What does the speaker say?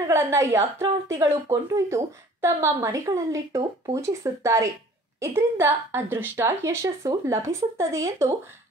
ಯಾತ್ರಾರ್ಥಿಗಳು ಕೊಂಡೊಯ್ದು ತಮ್ಮ ಮನೆಗಳಲ್ಲಿಟ್ಟು ಪೂಜಿಸುತ್ತಾರೆ. ಇದರಿಂದ ಅದೃಷ್ಟ, ಯಶಸ್ಸು ಲಭಿಸುತ್ತದೆ ಎಂದು.